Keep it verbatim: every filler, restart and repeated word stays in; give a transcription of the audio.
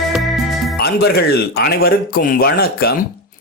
அன்பர்கள் அனைவருக்கும் வணக்கம்.